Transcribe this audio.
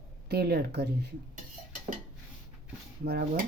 તેલ એડ કરીશું. બરાબર.